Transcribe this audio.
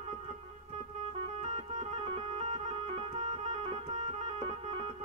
(no speech)